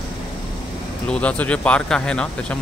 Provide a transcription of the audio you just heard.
लोधाचं जे park आहे ना, त्याच्यामध्ये.